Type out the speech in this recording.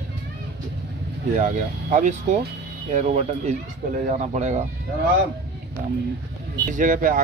ये आ गया। अब इसको एरो बटन इस पर ले जाना पड़ेगा। हम इस जगह पे।